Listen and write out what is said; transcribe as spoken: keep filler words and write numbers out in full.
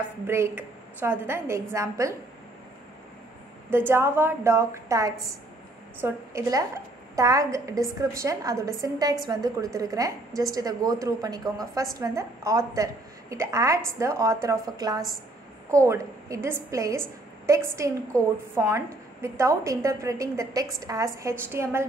Break. So அதுதான் இந்த example. The Java doc tags. So இதில் take description, அதோட syntax வந்து கொடுத்துருக்குறேன். Just இதை go through பண்ணிக்கோங்க. First வந்து author, it adds the author of a class. Code, it displays text in code font without interpreting the text as H T M L.